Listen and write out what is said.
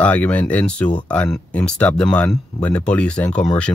Argument ensue and him stab the man. When the police then come rush him.